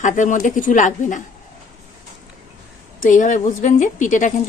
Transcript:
হাতের মধ্যে কিছু লাগবে না। তো এইভাবে বুঝবেন যে পিঠেটা কিন্তু